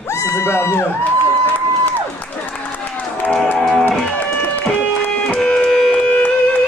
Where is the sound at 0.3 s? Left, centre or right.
Left.